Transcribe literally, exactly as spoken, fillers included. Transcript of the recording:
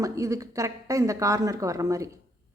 இதுக்கு கரெக்டாக இந்த கார்னருக்கு வர்ற மாதிரி.